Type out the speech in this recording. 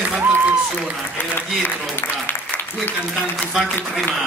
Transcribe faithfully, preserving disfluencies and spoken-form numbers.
Fatta persona era dietro da due cantanti fa che tremava.